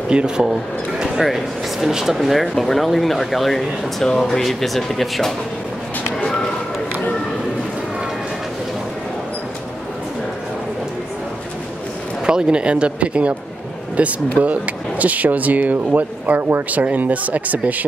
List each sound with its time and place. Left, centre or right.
0.1 s speech: centre
1.0 s speech: centre
12.3 s speech: centre